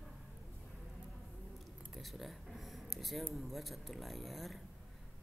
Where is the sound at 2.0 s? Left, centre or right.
Centre.